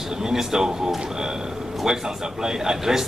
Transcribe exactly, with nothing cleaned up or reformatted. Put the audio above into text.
The Minister of uh, Works and Supply addressed.